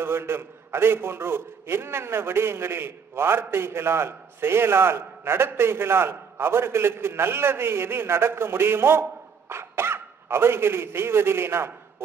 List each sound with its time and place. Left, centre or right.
0.0 s a man's voice: right